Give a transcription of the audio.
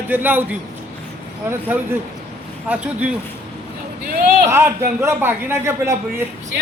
કેટલા આવું થયું અને થયું થયું, આ શું થયું? આ ડંગરો ભાગી નાખ્યા પેલા ભાઈએ.